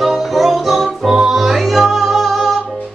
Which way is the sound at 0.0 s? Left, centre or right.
Centre.